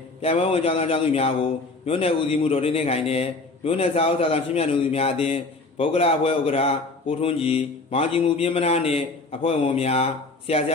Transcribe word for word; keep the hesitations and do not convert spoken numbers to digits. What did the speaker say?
ပြိုင်ပွဲဝင်ကျောင်းသားကျောင်းသူများကို မြို့နယ်ဦးစီးမှူးဒေါ်တင်တင်ခိုင်နဲ့ မြို့နယ်စာအုပ်စာစောင်ရှင်းပြနေသူများအသင်း ဗုဒ္ဓလာအဖွဲ့ဥက္ကဋ္ဌကိုထွန်းကြီးမောင်ကြီးမှုပြင်းမနာနှင့်အဖွဲ့ဝင်များ ဆရာဆရာ။